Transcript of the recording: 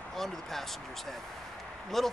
onto the passenger's head. Little